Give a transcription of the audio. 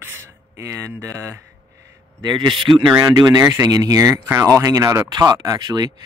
And they're just scooting around doing their thing in here, kind of all hanging out up top, actually.